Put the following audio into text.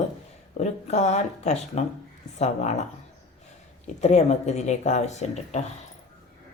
ഒരു കാൽ കഷ്ണം സവാള, ഇത്രയും നമുക്ക് ഇതിലേക്ക് ആവശ്യമുണ്ട് കേട്ടോ.